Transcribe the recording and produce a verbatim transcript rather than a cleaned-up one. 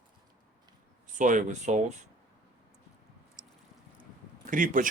Соєвий соус. Кріпочка.